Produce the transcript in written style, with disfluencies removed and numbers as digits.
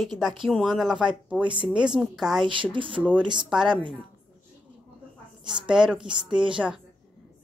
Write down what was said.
Que daqui um ano ela vai pôr esse mesmo cacho de flores para mim. Espero que esteja.